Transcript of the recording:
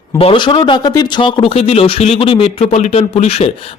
বড়সড় ডাকাতির ছক রুখে দিল শিলিগুড়ি মেট্রোপলিটন পুলিশের।